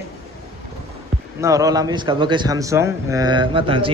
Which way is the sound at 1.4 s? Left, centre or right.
Centre.